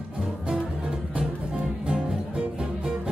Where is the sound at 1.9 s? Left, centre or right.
Right.